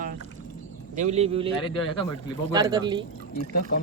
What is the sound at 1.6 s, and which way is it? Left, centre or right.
Speech, centre.